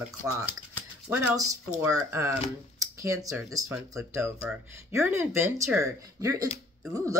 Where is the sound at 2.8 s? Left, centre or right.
Centre.